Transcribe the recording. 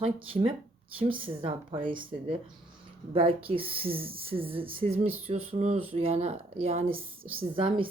Kim sizden para istedi? Belki siz mi istiyorsunuz? Yani sizden mi?